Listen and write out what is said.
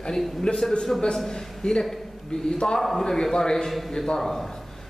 يعني بنفس الأسلوب، بس هناك باطار وهنا باطار إيش؟ باطار آخر.